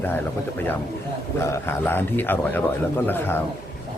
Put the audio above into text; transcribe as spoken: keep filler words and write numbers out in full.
ได้ เราก็จะพยายามเอ่อหาร้านที่อร่อยอร่อยแล้วก็ราคา